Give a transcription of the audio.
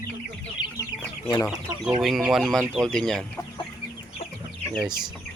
Yan o, going 1 month old din yan. Guys.